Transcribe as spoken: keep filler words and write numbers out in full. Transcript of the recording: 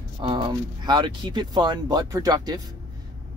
Um, how to keep it fun but productive.